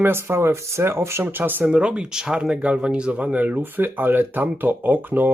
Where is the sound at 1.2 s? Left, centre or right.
Right.